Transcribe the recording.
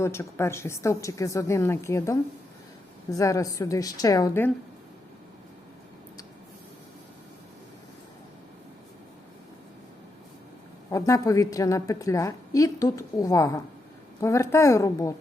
Рядочок перший, стовпчики з одним накидом. Зараз сюди ще один. Одна повітряна петля. І тут увага! Повертаю роботу.